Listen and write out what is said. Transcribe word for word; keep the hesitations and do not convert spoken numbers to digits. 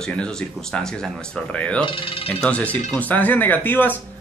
O circunstancias a nuestro alrededor. Entonces, circunstancias negativas.